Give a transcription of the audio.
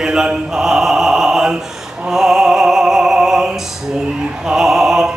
Kailanman ang sumpa.